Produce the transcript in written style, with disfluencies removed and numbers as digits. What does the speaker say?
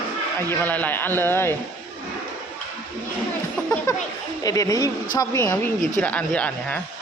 อ่ะหยิบมาหลายๆอันเลย เอเดนนี่ชอบวิ่งอะวิ่งหยิบทีละอันทีละอันเนี่ยฮะ